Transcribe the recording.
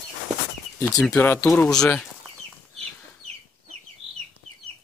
И температура уже.